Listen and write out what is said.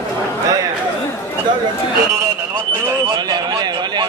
445, 50, 60, 70.